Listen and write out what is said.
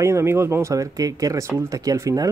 Bien, amigos, vamos a ver qué resulta aquí al final.